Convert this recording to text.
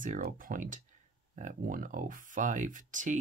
0.105 T.